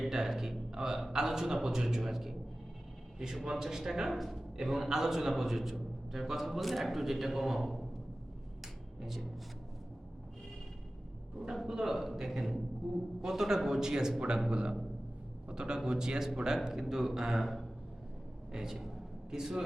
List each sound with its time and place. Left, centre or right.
0.0 s a man's voice: centre
3.4 s a man's voice: centre
8.6 s a sound: centre
11.5 s a man's voice: centre